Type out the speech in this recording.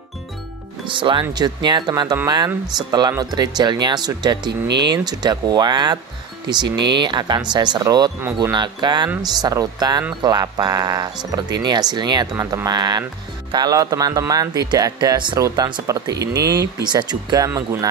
Selanjutnya teman-teman, setelah Nutrijellnya sudah dingin, sudah kuat, di sini akan saya serut menggunakan serutan kelapa. Seperti ini hasilnya ya teman-teman. Kalau teman-teman tidak ada serutan seperti ini, bisa juga menggunakan